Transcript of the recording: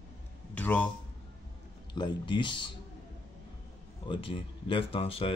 Draw like this, or the left hand side.